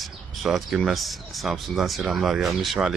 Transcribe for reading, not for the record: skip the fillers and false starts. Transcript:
Suat Gülmez Samsun'dan selamlar yazmış. Ve.